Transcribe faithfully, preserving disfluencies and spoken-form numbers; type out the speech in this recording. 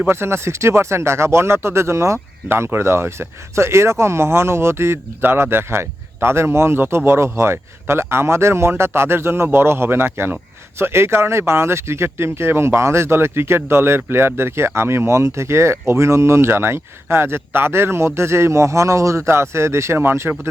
Percent না sixty percent টাকা বন্যার্তদের জন্য দান করে দেওয়া হয়েছে। সো এরকম মহানুভূতি যারা দেখায়, তাদের মন যত বড় হয়, তাহলে আমাদের মনটা তাদের জন্য বড় হবে না কেন? সো এই কারণেই বাংলাদেশ ক্রিকেট টিমকে এবং বাংলাদেশ দলের ক্রিকেট দলের প্লেয়ারদেরকে আমি মন থেকে অভিনন্দন জানাই, হ্যাঁ, যে তাদের মধ্যে যে এই মহানুভূতিতা আছে দেশের মানুষের প্রতি।